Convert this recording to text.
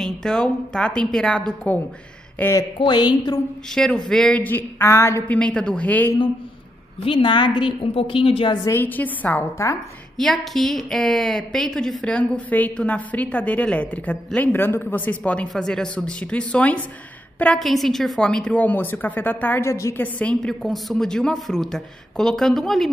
Pimentão, tá? Temperado com coentro, cheiro verde, alho, pimenta do reino, vinagre, um pouquinho de azeite e sal, tá? E aqui é peito de frango feito na fritadeira elétrica. Lembrando que vocês podem fazer as substituições. Para quem sentir fome entre o almoço e o café da tarde, a dica é sempre o consumo de uma fruta, colocando um alimento.